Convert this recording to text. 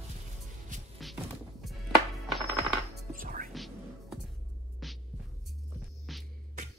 Sorry.